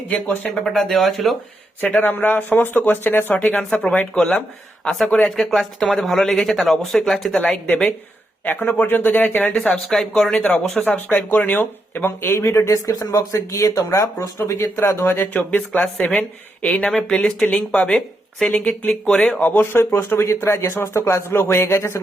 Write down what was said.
যে কোশ্চেন পেপারটা দেওয়া ছিল সেটার আমরা সমস্ত কোশ্চেনের সঠিক আনসার প্রোভাইড করলাম। আশা করি আজকের ক্লাসটি তোমাদের ভালো লেগেছে, তাহলে অবশ্যই ক্লাসটিতে লাইক দেবে। এখনো পর্যন্ত যারা চ্যানেলটি সাবস্ক্রাইব করোনি তারা অবশ্যই সাবস্ক্রাইব করে নিও এবং এই ভিডিও ডেসক্রিপশন বক্সে গিয়ে তোমরা প্রশ্ন বিচিত্রা 2024 ক্লাস 7 এই নামে প্লেলিস্টে লিঙ্ক পাবে, সেই লিঙ্কে ক্লিক করে অবশ্যই প্রশ্ন বিচিত্রা যে সমস্ত ক্লাসগুলো হয়ে গেছে সেগুলো।